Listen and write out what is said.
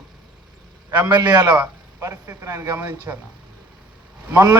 ఎమ్మెల్యేల పరిస్థితిని నేను గమనించాను. మొన్న.